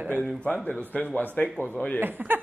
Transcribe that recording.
Pedro Infante, los tres huastecos, oye.